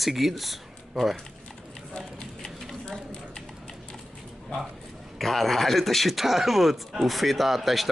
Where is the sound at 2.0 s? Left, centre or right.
Left.